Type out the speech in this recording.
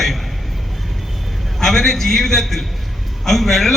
അവന്റെ ജീവിതത്തിൽ അവൻ വെള്ളം.